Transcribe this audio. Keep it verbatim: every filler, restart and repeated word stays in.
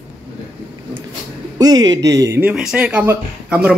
Wih, di ini W C kamar kamar.